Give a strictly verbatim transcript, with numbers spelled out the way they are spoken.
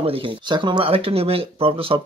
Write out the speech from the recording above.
আমরা দেখে নিই। এখন আমরা আরেকটা নিয়মে প্রবলেমটা সলভ।